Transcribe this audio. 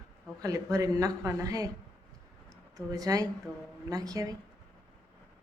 હવે ખાલી ભરીને નાખવાના હે. તો હવે જાય તો નાખી આવી.